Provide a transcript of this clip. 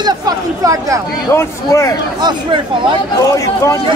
The fucking flag down. Don't swear. I'll swear if I like. No, you can't.